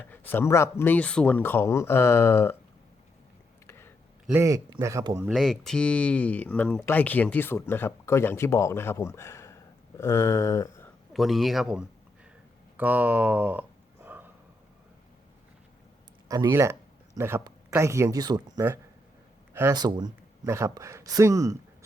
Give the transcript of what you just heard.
สำหรับในส่วนของ เลขนะครับผมเลขที่มันใกล้เคียงที่สุดนะครับ ก็อย่างที่บอกนะครับผม ตัวนี้ครับผม ก็ อันนี้แหละนะครับ ใกล้เคียงที่สุดนะ 50 นะครับ ซึ่ง